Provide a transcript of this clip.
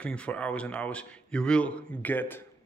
Clean for hours and hours, you will get